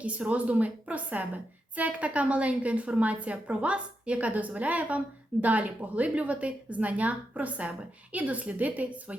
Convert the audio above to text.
Якісь роздуми про себе. Це як така маленька інформація про вас, яка дозволяє вам далі поглиблювати знання про себе і дослідити свої.